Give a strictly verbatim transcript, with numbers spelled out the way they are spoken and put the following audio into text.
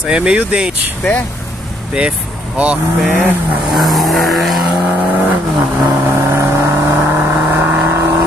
Isso aí é meio dente. Pé? Pé, ó. Pé.